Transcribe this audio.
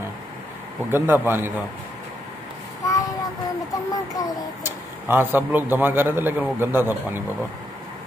वो गंदा पानी था। सारे लोग धमा कर रहे थे। हाँ, सब लोग धमा कर रहे थे, लेकिन वो गंदा था पानी बाबा।